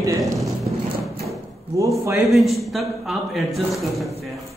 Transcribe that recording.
है वो 5 इंच तक आप एडजस्ट कर सकते हैं।